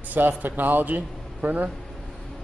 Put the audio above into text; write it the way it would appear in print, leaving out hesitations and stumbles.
SAF Technology printer.